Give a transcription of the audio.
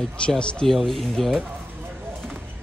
Chest deal that you can get.